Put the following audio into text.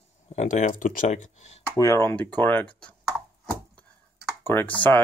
And I have to check we are on the correct side.